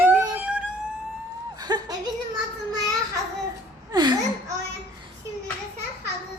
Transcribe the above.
Evini atmaya hazır. Şimdi de sen hazır.